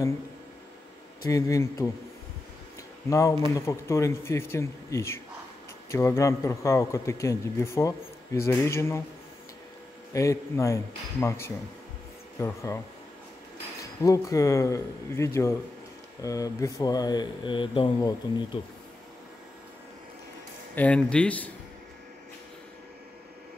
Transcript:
And Twin Win 2. Now manufacturing 15 each kilogram per hour cotton candy. Before with original 8-9 maximum per hour. Look video before I download on YouTube. And this.